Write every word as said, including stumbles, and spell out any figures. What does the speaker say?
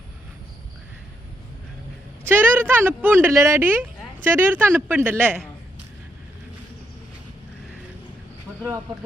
ചെറിയൊരു തണുപ്പുണ്ടല്ലേ ഡാഡി? ചെറിയൊരു തണുപ്പുണ്ടല്ലേ?